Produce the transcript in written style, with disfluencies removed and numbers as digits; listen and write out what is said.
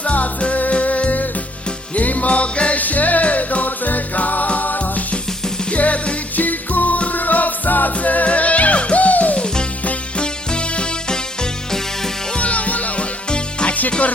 Wsadzę. Nie mogę się doczekać, kiedy ci, kurwo, wsadzę. A ci, kurwa.